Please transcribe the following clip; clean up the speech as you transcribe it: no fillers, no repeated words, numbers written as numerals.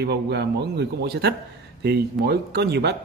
Vào mỗi người có mỗi sở thích, thì mỗi có nhiều bác.